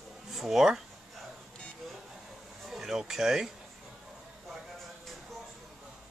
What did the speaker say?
4. Hit OK.